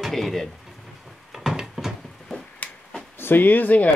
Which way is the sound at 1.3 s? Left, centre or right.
Centre.